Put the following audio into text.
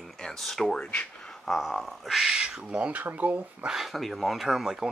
And storage. Long-term goal, not even long-term, like going